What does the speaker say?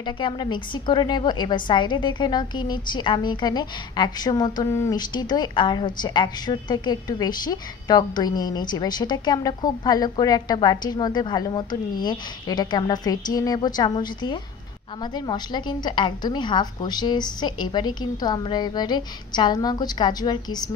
এটাকে আমরা মিক্সি করে নেব। এবার সাইডে দেখে নাও কি নিচ্ছি। আমি এখানে 100 মতন মিষ্টি দই আর হচ্ছে 100 থেকে একটু বেশি টক দই নিয়ে নিয়েছি। এবার সেটাকে আমরা খুব ভালো করে একটা বাটির মধ্যে ভালো মতো নিয়ে এটাকে আমরা ফেটিয়ে নেব চামচ দিয়ে। আমাদের মশলা কিন্তু একদমই হাফ কষে এসছে। এবারে কিন্তু আমরা এবারে চালমগজ, কাজু আর কিশমিশ।